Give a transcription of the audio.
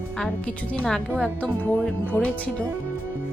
আর কিছুদিন আগেও একদম ভরে ছিল।